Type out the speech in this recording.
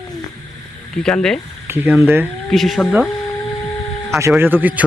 কি কান্দে? কি কান্দে? কিসের শব্দ? আশেপাশে তো কিচ্ছু।